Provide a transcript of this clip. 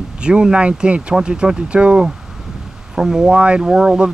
June 19th, 2022, from Wide World of